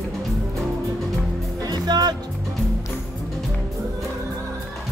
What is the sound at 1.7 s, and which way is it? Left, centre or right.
Music, right.